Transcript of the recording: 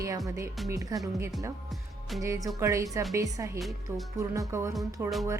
यामध्ये मीठ घालून घेतलं, म्हणजे जो कढईचा बेस आहे तो पूर्ण कवर होऊन थोडं वर.